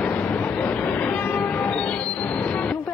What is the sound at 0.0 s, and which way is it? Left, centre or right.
Train, left.